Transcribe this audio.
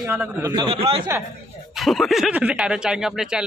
तो ध्यान चाहेंगे अपने चैनल।